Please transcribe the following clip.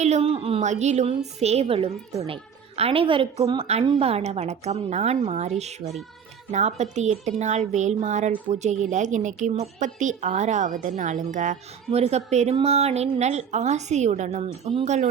வேலும் மகிழும் சேவலும் துணை. அனைவருக்கும் அன்பான வணக்கம். நான் மாரீஸ்வரி. 48 நாள் வேல்மாறல் பூஜையில் இன்னைக்கு 36வது நாளுங்க. முருகப்பெருமானின் நல் ஆசையுடனும் உங்களுடைய